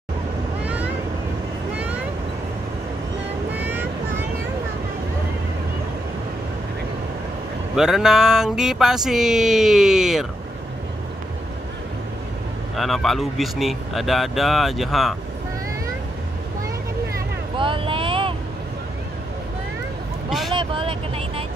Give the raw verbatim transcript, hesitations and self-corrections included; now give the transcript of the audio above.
Berenang di pasir. Nah, nampak Lubis nih, ada-ada aja ha. Boleh. Boleh, boleh kenain aja.